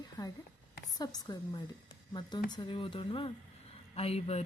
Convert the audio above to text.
ಹಾಗೆ ಸಬ್ಸ್ಕ್ರೈಬ್ ಮಾಡಿ. ಮತ್ತೊಂದು ಸರಿ ಓದೋಣವಾ? ಐವರಿ.